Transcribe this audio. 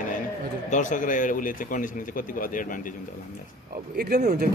होइन, दर्शक र उसले चाहिँ कन्डिसनले चाहिँ कतिको अझ एडभान्टेज हुन्छ होला हामीलाई? अब एकदमै हुन्छ।